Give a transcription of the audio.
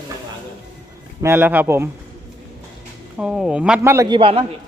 แม่นแล้วครับผม โอ้ มัดละกี่บาทนะ